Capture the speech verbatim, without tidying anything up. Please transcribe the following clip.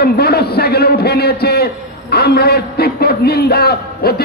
মোটরসাইকেলে উঠিয়ে নিয়েছে। আমরা এর তীব্র নিন্দা ও।